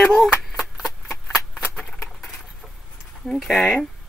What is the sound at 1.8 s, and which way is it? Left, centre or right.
Patter, centre.